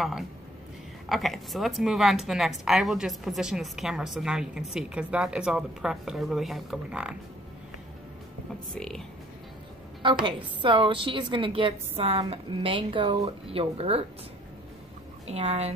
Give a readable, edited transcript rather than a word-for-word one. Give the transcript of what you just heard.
Okay, so let's move on to the next. I will just position this camera so now you can see, because that is all the prep that I really have going on. Let's see. Okay, so she is going to get some mango yogurt, and